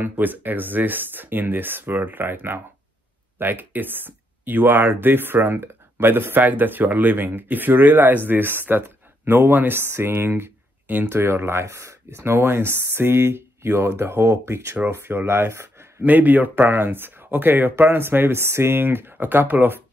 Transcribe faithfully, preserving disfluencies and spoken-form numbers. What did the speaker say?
Who exists in this world right now. Like, it's, you are different by the fact that you are living. If you realize this, that no one is seeing into your life, if no one see your the whole picture of your life, maybe your parents, okay, your parents may be seeing a couple of